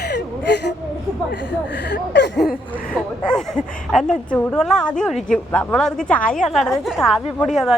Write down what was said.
അല്ല, ചൂടുവെള്ളം ആദ്യം ഒഴിക്കും. നമ്മളവർക്ക് ചായ ആണ് വെച്ച് കാപ്പിപ്പൊടി അതാ.